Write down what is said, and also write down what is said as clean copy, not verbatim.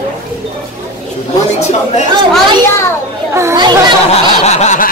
Money to.